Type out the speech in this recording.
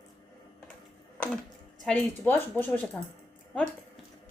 ছাড়িয়ে দিচ্ছি, বস, বসে বসে খা। ওঠ।